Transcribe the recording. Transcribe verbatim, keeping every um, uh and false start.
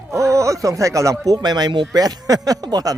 โอ้ยสงสัยกำลังปลูกใหม่ๆหมู่เป็ด บ่ทัน